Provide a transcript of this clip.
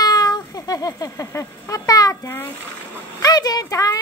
About that. I didn't die.